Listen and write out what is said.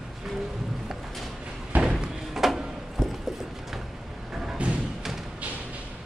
Two. And.